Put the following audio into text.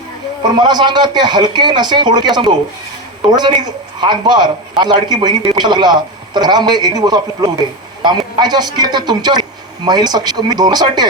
पण मला सांगा, ते हलके नसे थोडके असं तेवढं जरी हातभार आज लाडकी बहिणी पैसा लागला तर घरामध्ये एक दिवस आपलं होते. त्यामुळे ज्या स्कीम ते तुमच्या महिला सक्षम धोरणासाठी.